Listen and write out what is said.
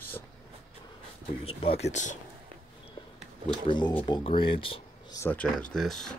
We use buckets with removable grids such as this.